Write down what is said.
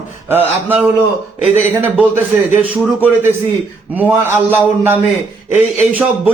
আপনার হলো এই যে এখানে বলতেছে যে শুরু করিতেছি মহান আল্লাহর নামে, এইসব।